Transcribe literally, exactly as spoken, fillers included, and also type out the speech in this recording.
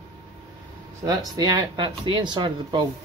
So that's the out, that's the inside of the bowl.